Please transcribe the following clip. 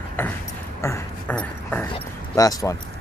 Last one.